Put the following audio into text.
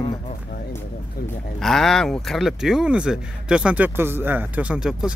Ha, u qirilibdi-yu unisi. 99, ha, 99.